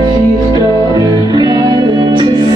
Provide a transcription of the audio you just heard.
If you've got an island to